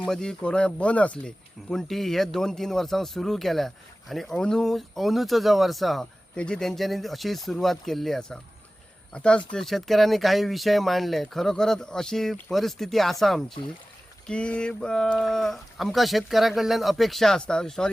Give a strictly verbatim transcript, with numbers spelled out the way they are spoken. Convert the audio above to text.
मदीं कोरोना बंद आसली, पूण ती हे दोन तीन वर्सां सुरू केल्या आनी अंदू अंदूचो जो वर्स आहा तेजी तेंच्यांनी अशी सुरवात केल्ली आसा. आतां शेतकऱ्यांनी काही विशय मांडले. खरोखरच अशी परिस्थिती आसा आमची की आमकां शेतकऱ्यां कडल्यान अपेक्षा आसता, सॉरी.